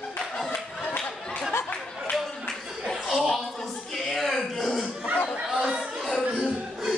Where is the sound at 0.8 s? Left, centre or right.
Left.